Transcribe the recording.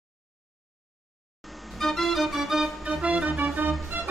(no speech)